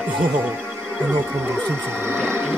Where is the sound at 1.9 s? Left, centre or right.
Right.